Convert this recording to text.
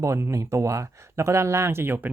บน 1 ตัว แล้วก็ด้านล่างจะอยู่เป็น